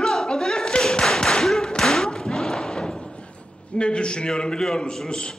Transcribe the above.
Adaletsiz! Yürü, yürü. Ne düşünüyorum biliyor musunuz?